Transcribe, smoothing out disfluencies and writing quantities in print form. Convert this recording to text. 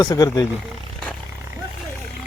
कसं करतंय ते.